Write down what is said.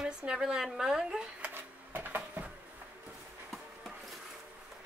Promised Neverland mug.